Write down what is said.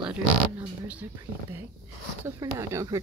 Letters and numbers are pretty big. So for now, don't